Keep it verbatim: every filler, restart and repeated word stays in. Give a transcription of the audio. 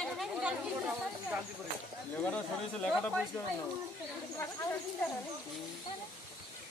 লেখাটা সরিয়েছে, লেখাটা পরিষ্কার না।